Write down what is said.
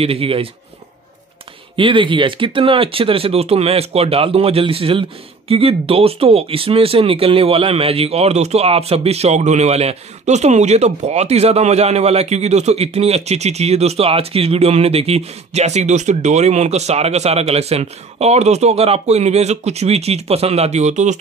ये देखिए गाइस, ये देखिए गाइस कितना अच्छे तरह से दोस्तों मैं इसको डाल दूंगा जल्दी से जल्द, क्योंकि दोस्तों इसमें से निकलने वाला है मैजिक। और दोस्तों आप सब भी शॉक्ड होने वाले हैं। दोस्तों मुझे तो बहुत ही ज्यादा मजा आने वाला है, क्योंकि दोस्तों इतनी अच्छी अच्छी चीजें दोस्तों आज की इस वीडियो हमने देखी, जैसे कि दोस्तों डोरेमोन का सारा का सारा कलेक्शन। और दोस्तों अगर आपको इनमें से कुछ भी चीज पसंद आती हो तो दोस्तों।